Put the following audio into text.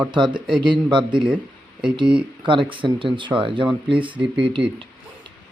অর্থাৎ এগেইন বাদ দিলে এইটি কারেক্ট সেন্টেন্স হয়, যেমন, "Please repeat it."